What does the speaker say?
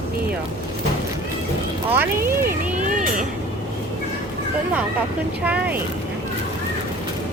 มีเหรอ อ๋อ นี่ นี่ ต้นหอมกับขึ้นช่าย